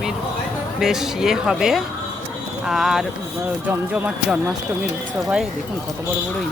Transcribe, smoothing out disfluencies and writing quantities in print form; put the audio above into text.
বেশ ইয়ে হবে আর জমজমাট জন্মাষ্টমীর উৎসব হয়। দেখুন কত বড় বড়।